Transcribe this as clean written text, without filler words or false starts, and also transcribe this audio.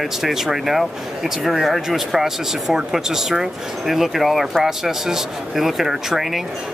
States right now. It's a very arduous process that Ford puts us through. They look at all our processes, they look at our training.